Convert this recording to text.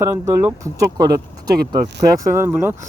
사람들로 북적였다. 대학생은 물론.